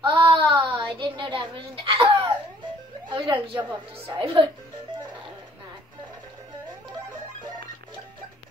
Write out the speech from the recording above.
Oh, I didn't know that was. I was gonna jump off the side, but not.